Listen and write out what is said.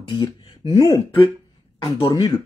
Dire, nous, on peut endormir le